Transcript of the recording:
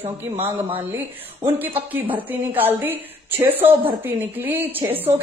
की मांग मान ली, उनकी पक्की भर्ती निकाल दी, 600 भर्ती निकली, 600।